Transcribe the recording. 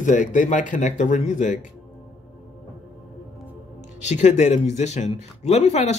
They might connect over music. She could date a musician. Let me find out.